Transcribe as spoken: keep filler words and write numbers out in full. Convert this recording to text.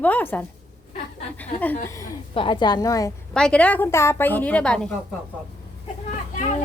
บ่สัน พระอาจารย์น้อย ไปก็ได้คุณตาไปอีนี้ได้อบัดนี้ ครับครับครับ